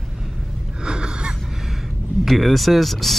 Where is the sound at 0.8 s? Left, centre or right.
Right.